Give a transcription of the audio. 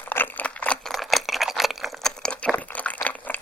(no speech)